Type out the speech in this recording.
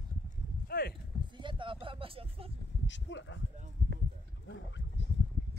Ay. Sillata apamasha. Pura.